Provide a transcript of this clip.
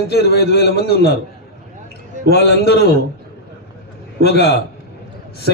నుంచి 25,000 మంది ఉన్నారు. వాళ్ళందరూ ఒక.